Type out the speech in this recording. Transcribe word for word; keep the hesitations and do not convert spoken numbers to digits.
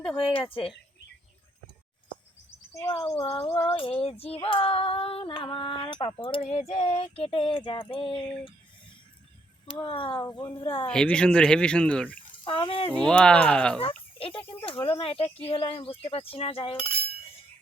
হয়ে গেছে। Wow wow wow, এ জীবন আমার পাপড় ভেজে কেটে যাবে। ওয়াও বন্ধুরা, হেভি সুন্দর, হেভি সুন্দর। Amazing. Wow. এটা কিন্তু হলো না, এটা কি হলো আমি বুঝতে পারছি না। যাই হোক।